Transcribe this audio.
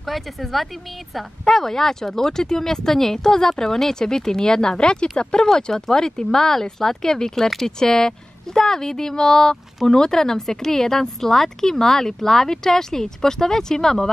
Koja će se zvati Mica. Evo, ja ću odlučiti umjesto nje. To zapravo neće biti ni jedna vrećica. Prvo ću otvoriti male slatke viklerčiće. Da vidimo. Unutra nam se krije jedan slatki mali plavi češljić. Pošto već imamo